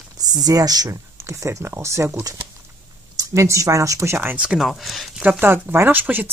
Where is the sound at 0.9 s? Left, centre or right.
Right.